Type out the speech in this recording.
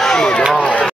Oh my God.